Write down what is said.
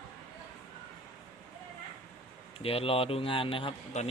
เดี๋ยวรอดูงานนะครับตอนนี้